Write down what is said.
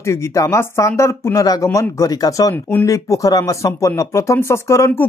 प्रतियोगितामा शानदार पुनरागमन गरेका छन्। उनले पोखरामा सम्पन्न प्रथम संस्करणको।